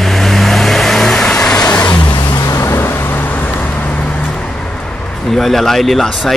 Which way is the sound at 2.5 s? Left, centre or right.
Left.